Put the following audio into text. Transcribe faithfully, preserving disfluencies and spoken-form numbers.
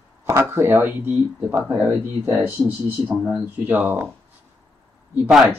八颗 L E D，这八颗 L E D 在信息系统上就叫一 byte。